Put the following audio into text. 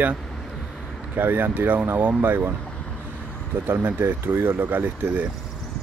Que habían tirado una bomba y bueno, totalmente destruido el local este de.